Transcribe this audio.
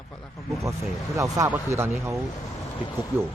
ผู้ก่อเหตุที่เราทราบก็คือตอนนี้เขาติดคุกอยู่